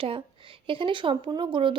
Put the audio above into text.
এখানে সম্পূর্ণ গুঁড়ো।